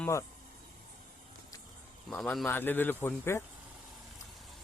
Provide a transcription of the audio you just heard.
Number. मामान मारले दिले फोन पे.